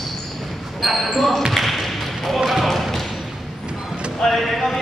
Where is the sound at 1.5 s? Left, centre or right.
Centre.